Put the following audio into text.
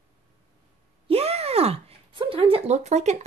Yeah, sometimes it looks like an